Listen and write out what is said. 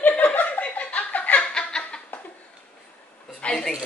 Was bleeding.